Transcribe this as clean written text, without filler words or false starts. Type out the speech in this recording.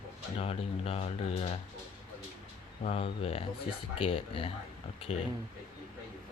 ลอลิง รอเรือ วอแหวน ศรีสะเกษนะ โอเค.